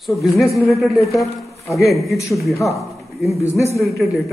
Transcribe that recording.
So business related letter, again it should be, in business related letter.